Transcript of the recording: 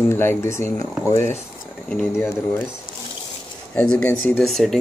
Like this in OS, in any other OS. As you can see the setting.